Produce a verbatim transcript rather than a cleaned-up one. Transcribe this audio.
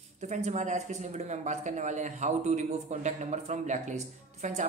तो फ्रेंड्स, हमारे आज के इस वीडियो में हम बात करने वाले हैं how to remove contact number from black list. तो फ्रेंड्स,